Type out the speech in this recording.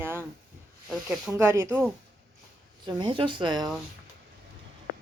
그냥 이렇게 분갈이도 좀 해줬어요.